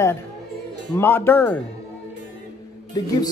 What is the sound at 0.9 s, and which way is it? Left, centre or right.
Speech, centre.